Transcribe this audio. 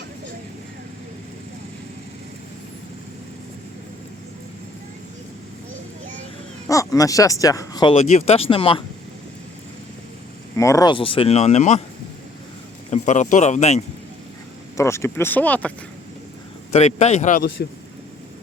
Ну, на щастя, холодів теж нема. Морозу сильного нема. Температура в день трошки плюсова так. 3-5 градусів.